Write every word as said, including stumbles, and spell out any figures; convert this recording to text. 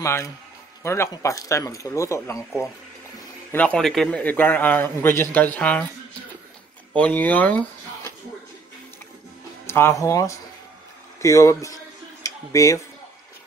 Man, wala akong pastime, magluto lang ko. Wala akong uh, ingredients guys ha. Onion, ahos, cubes, beef.